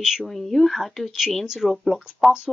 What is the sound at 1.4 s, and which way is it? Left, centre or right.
Speech, centre.